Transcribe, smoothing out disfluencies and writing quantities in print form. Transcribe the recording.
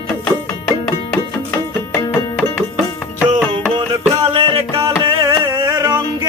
যৌবন কালের কালে রঙ্গে।